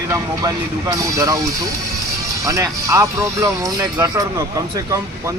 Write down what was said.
શ્રીરામ મોબાઈલની દુકાન હું ધરાવું છું અને આ પ્રોબ્લેમ અમને ગટરનો કમસે કમ